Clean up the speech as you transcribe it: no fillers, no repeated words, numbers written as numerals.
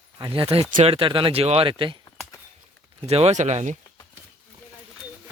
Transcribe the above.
आणि आता हे चढ चढताना जीवावर येते. जवळ चालू आहे आम्ही.